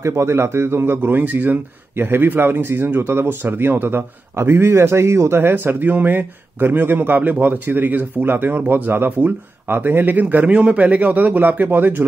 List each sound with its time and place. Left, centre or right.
0.0 s a man's voice: right
5.4 s a man's voice: right